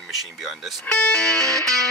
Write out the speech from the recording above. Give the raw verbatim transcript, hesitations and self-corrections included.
Machine behind this.